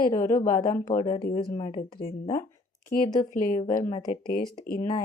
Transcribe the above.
ಇರೋರು ಬಾದಾಮ್ powder use ಮಾಡೋದ್ರಿಂದ ಖೀರ್ದು flavour ಮತ್ತು ಟೇಸ್ಟ್ ಇನ್ನೂ.